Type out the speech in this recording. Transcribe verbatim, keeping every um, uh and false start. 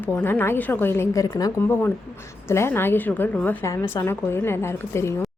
போனேன். நாகேஸ்வரர் கோயில் எங்கே இருக்குன்னா, கும்பகோணத்தில் நாகேஸ்வரர் கோயில் ரொம்ப ஃபேமஸான கோயில், எல்லாருக்கும் தெரியும்.